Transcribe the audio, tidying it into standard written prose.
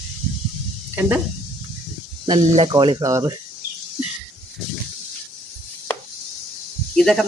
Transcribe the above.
കണ്ട് നല്ല കോളിഫ്ലവർ. ഇതൊക്കെ.